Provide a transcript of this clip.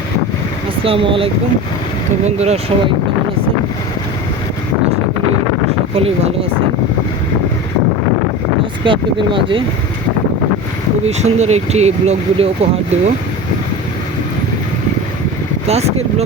আসসালামু আলাইকুম। তো বন্ধুরা, সবাই কেমন আছেন? আশা করি সকলেই ভালো আছেন। আজকে আপনাদের মাঝে খুবই সুন্দর একটি ব্লগ ভিডিও উপহার দেব। তো আজকের ব্লগ।